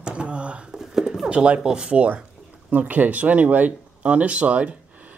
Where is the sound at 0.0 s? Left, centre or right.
Centre.